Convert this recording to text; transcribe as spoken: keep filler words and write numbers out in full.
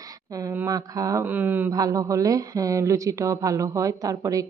মাখা ভালো হলে লুচিটাও ভালো হয়। তারপরে।